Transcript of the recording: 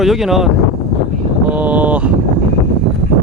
여기는.